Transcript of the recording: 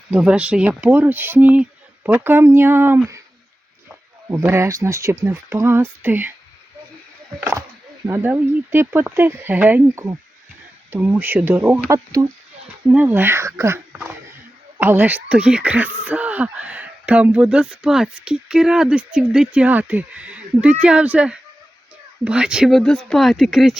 Добре, що є поручні по камням. Обережно, щоб не впасти. Надо йти потихеньку, тому що дорога тут нелегка. Але ж то є краса, там водоспад, скільки радості в дитяти. Дитя вже бачить водоспад і кричить.